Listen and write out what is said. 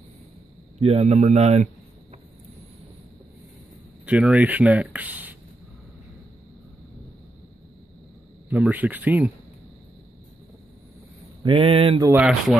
Yeah, number 9. Generation X. Number 16. And the last one.